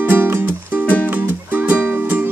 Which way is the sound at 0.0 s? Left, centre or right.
Right.